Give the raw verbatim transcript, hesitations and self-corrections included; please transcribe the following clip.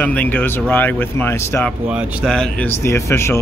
Something goes awry with my stopwatch, that is the official.